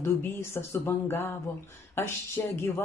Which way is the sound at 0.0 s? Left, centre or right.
Left.